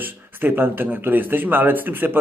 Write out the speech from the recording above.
Z tej planety, na której jesteśmy, ale z tym sobie